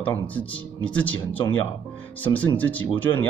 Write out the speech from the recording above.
到你自己，你自己很重要。什么是你自己？我觉得你。